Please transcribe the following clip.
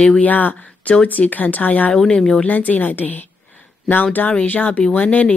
ဒေဝီကကြိုးချည်ခံထားရအိုးနေမျိုးလှမ်းကြည့်လိုက်တယ်။နောင်တတွေရပြီးဝမ်းနည်းနေ။